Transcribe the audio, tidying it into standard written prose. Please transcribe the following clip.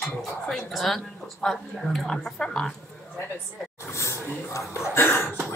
Pretty good, but I prefer mine.